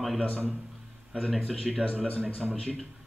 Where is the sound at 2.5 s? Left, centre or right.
Centre.